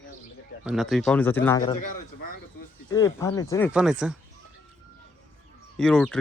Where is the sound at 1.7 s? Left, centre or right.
Left.